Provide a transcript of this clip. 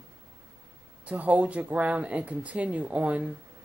To hold your ground and continue on.